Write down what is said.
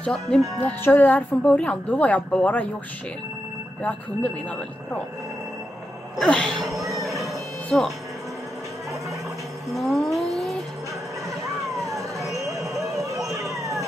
Ja, när jag körde det här från början, då var jag bara Yoshi. Jag kunde vinna väldigt bra. Så. Nej.